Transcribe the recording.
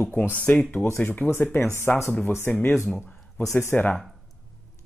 O conceito, ou seja, o que você pensar sobre você mesmo, você será.